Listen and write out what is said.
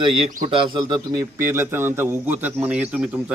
1 फूट असेल तर तुम्ही पेरल्याच्या नंतर उगवतात म्हणे, हे तुम्ही तुमचा.